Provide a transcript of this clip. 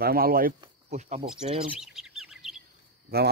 Vai um alô aí pros caboqueiros. Vai um